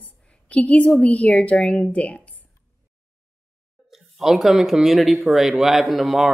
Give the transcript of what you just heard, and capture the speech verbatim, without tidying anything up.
Kiki's will be here during dance. Homecoming Community Parade will happen tomorrow.